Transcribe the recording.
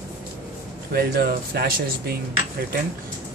Well, the flash is being written.